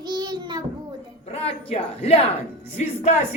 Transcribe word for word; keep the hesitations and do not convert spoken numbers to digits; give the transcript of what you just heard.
Вільна буде. Браття, глянь, звізда.